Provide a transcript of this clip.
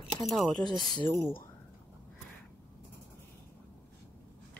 看到我就是食物。